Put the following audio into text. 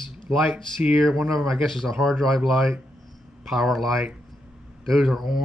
Lights here. One of them, I guess, is a hard drive light, power light. Those are on.